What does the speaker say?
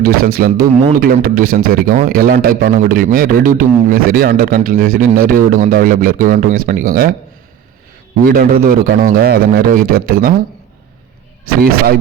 டிஸ்டன்ஸ்லேருந்து 3 kilometre distance வரைக்கும் எல்லா டைப்பான வீடுகளுமே ready to மூவ்லையும் சரி, அண்டர் கன்ஸ்ட்ரக்ஷன்லையும் சரி, நிறைய வீடு வந்து அவைலபிள் இருக்குது. வேண்டும் யூஸ் பண்ணிக்கோங்க. வீடுன்றது ஒரு கனவுங்க. அதை நிறைவேற்றுறதுக்கு தான் ஸ்ரீ சாய்.